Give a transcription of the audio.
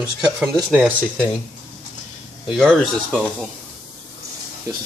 It's cut from this nasty thing, the garbage disposal. This is